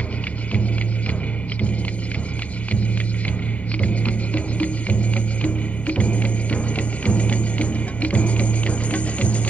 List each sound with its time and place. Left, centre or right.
3.8 s music: left